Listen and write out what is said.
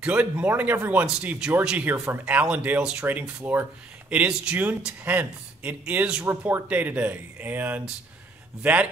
Good morning, everyone. Steve Giorgi here from Allendale's trading floor. It is June 10th. It is report day today, and that